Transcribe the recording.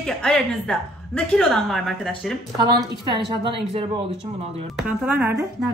Peki aranızda nakil olan var mı arkadaşlarım? Kalan iki tane çantadan en güzeli bu olduğu için bunu alıyorum. Çantalar nerede? Nerede?